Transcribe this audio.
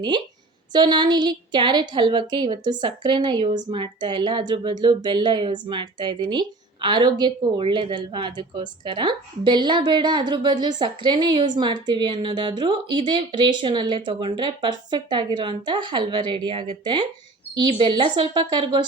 So ನಾನಿಲ್ಲಿ carrot ಹಲ್ವಕ್ಕೆ ಇವತ್ತು ಸಕ್ಕರೆನ use ಮಾಡ್ತಾ ಇಲ್ಲ, ಅದ್ರ ಬದಲು ಬೆಲ್ಲ ಯೂಸ್ ಮಾಡ್ತಾ ಇದ್ದೀನಿ. ಆರೋಗ್ಯಕ್ಕೂ ಒಳ್ಳೇದಲ್ವಾ, ಅದಕ್ಕೋಸ್ಕರ. ಬೆಲ್ಲ ಬೇಡ, ಅದ್ರ ಬದಲು ಸಕ್ಕರೆನೇ ಯೂಸ್ ಮಾಡ್ತೀವಿ ಅನ್ನೋದಾದರೂ ಇದೇ ರೇಷನಲ್ಲೇ ತೊಗೊಂಡ್ರೆ ಪರ್ಫೆಕ್ಟ್ ಆಗಿರೋವಂಥ ಹಲ್ವ ರೆಡಿ ಆಗುತ್ತೆ. ಈ ಬೆಲ್ಲ ಸ್ವಲ್ಪ ಕರ್ಗೋ.